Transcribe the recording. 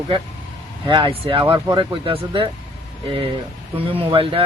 হ্যাঁ আইছে, আবার পরে কইতাছে যে তুমি মোবাইলটা।